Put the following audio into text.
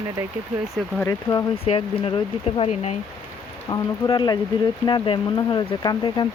ডাইকে থুয়েছে, ঘরে থোয়া হয়েছে, একদিনও রোদ দিতে পারি নাই। এখন উপর আল্লাহ যদি রোদ না দেয়, মনে হলো যে কানতে কানতে।